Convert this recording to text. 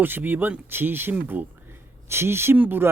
52번 지신부. 지신부라.